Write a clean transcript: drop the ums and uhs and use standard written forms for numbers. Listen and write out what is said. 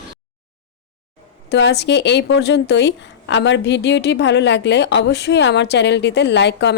তো আজকে এই পর্যন্তই। আমার ভিডিওটি ভালো লাগলে অবশ্যই আমার চ্যানেলটিতে লাইক, কমেন্ট।